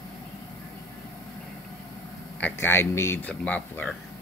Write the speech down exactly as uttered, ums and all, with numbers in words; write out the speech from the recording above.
That guy needs a muffler.